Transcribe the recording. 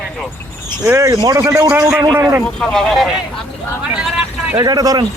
এই মোটরসাইকেলটা উঠান উঠান উঠান উঠান, এই গাড়িটা ধরেন।